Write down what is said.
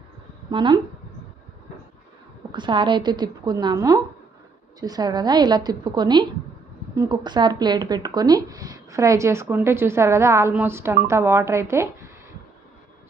మనం ఒకసారి అయితే తిప్పుకుందాము. చూసారు కదా, ఇలా తిప్పుకొని ఇంకొకసారి ప్లేట్ పెట్టుకొని ఫ్రై చేసుకుంటే చూసారు కదా, ఆల్మోస్ట్ అంతా వాటర్ అయితే.